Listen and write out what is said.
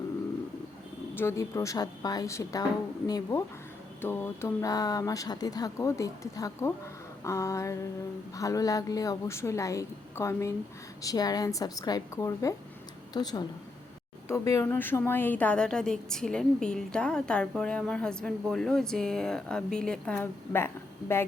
যদি প্রসাদ পাই সেটাও নেব। তো তোমরা আমার সাথে থাকো, দেখতে থাকো, আর ভালো লাগলে অবশ্যই like, comment, share and subscribe করবে। তো চলো। তো বেরোনোর সময় এই দাদাটা দেখছিলেন বিলটা, তারপরে আমার হাজব্যান্ড বলল যে বিলে ব্যাগ।